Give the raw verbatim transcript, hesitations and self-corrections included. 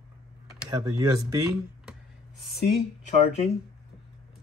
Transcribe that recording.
You have a U S B C charging.